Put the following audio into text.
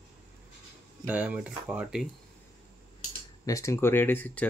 Diameter 40. Next ఇంకో radius ఇచ్చారు.